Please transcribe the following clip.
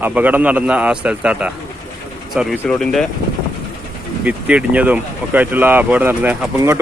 അപകടം നടന്ന ആ സ്ഥലത്താട്ടാ. സർവീസ് റോഡിന്റെ ഭിത്തി ഇടിഞ്ഞതും ഒക്കെ ആയിട്ടുള്ള അപകടം നടന്നത്. അപ്പം ഇങ്ങോട്ട്.